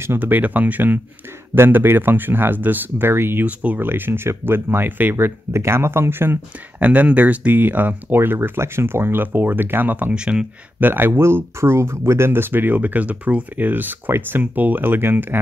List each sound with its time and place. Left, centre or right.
0.0 s speech: right
5.1 s speech: right
6.9 s speech: right
10.1 s speech: centre
10.8 s speech: right